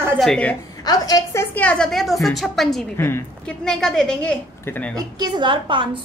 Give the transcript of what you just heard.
आ जाते हैं। अब XS के आ जाते हैं 256 GB पे। कितने का दे देंगे? कितने का? 21,500।